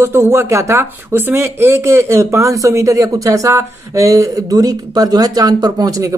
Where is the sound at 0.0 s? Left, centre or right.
Right.